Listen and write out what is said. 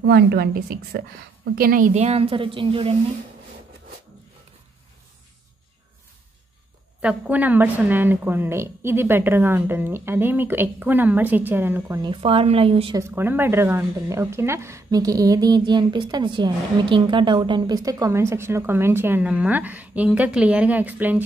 126. ఓకేనా? ఇదే ఆన్సర్ వచ్చింది చూడండి. తక్కువ నెంబర్స్ ఉన్నాయనుకోండి ఇది బెటర్గా ఉంటుంది. అదే మీకు ఎక్కువ నెంబర్స్ ఇచ్చారనుకోండి ఫార్ములా యూజ్ చేసుకోవడం బెటర్గా ఉంటుంది. ఓకేనా? మీకు ఏది ఈజీ అనిపిస్తే అది చేయండి. మీకు ఇంకా డౌట్ అనిపిస్తే కామెంట్ సెక్షన్లో కామెంట్ చేయండి అమ్మా, ఇంకా క్లియర్గా ఎక్స్ప్లెయిన్.